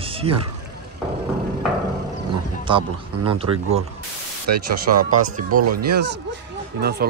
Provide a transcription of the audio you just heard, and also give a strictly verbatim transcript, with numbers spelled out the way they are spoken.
Fier. Nu, e tablă, înăuntru e gol. Aici așa paste bolognez. Din asta.